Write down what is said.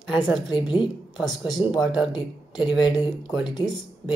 Answer briefly. First question, what are the derived quantities?